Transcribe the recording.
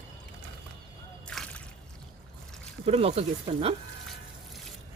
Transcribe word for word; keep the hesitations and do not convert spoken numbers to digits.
ఇప్పుడు మొక్కకి ఇస్తున్నా.